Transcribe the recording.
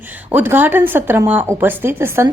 ઉદ્ઘાટન સત્રમાં ઉપસ્થિત સંત.